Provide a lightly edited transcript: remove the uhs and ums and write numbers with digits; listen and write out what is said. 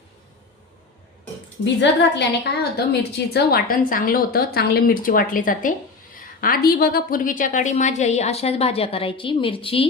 भिजत घातल्याने काय होतं, मिरचीचं वाटण चांगलं होतं, चांगलं मिरची वाटली जाते. आधी बघा पूर्वीच्या काळी माझी आई अशाच भाज्या करायची, मिरची.